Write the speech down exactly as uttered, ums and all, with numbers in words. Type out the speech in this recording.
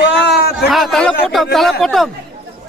হ্যাঁ, তাহলে প্রথম, তাহলে প্রথম।